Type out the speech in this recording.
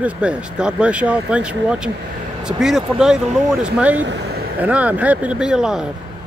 His best. God bless y'all. Thanks for watching. It's a beautiful day the Lord has made, and I am happy to be alive.